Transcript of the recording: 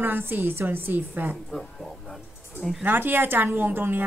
ลัง4ส่วน4แฟลต แล้วที่อาจารย์วงตรงนี้